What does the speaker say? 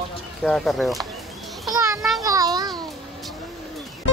क्या कर रहे हो? खाना खाया।